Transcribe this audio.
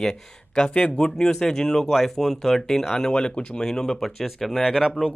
है। काफ़ी एक गुड न्यूज़ है जिन लोगों को आईफोन 13 आने वाले कुछ महीनों में परचेस करना है। अगर आप लोगों